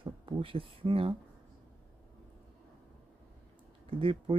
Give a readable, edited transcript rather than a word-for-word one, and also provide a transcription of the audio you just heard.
Só puxa assim, ó. Que depois.